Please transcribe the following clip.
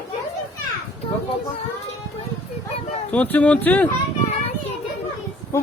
Tonti monti.